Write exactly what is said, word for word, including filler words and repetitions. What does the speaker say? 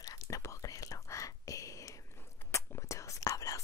No puedo creerlo. Eh, muchos abrazos.